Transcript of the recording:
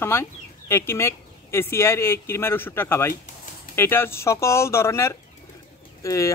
সময় একিমেক এসিআইয়ের এই ক্রিমের ওষুধটা খাওয়াই। এটা সকল ধরনের।